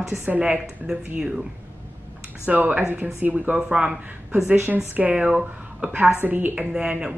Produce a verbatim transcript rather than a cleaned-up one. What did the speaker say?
To select the view. So as you can see, we go from position, scale, opacity, and then